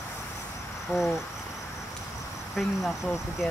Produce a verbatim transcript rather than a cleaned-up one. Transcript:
For bringing us all together.